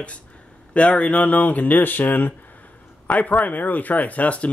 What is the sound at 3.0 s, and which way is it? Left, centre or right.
A man's voice, left.